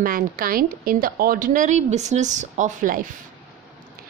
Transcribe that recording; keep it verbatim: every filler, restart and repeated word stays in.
Mankind in the ordinary business of life.